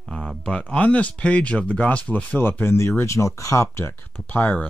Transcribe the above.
But on this page of the Gospel of Philip in the original Coptic papyrus,